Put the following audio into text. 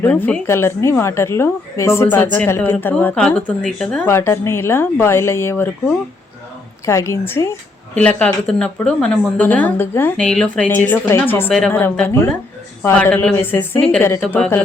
Food కలర్ని వాటర్లో వేసి బాగా కలిపిన తర్వాత కాగుతుంది కదా, వాటర్ని ఇలా బాయిల్ అయ్యే వరకు కాగించి, ఇలా కాగుతున్నప్పుడు మనం ముందుగా నెయ్యిలో ఫ్రై చేసుకున్న బొంబాయి రవ్వ అంతా కూడా వాటర్లో వేసేసి గరిటెతో బాగా.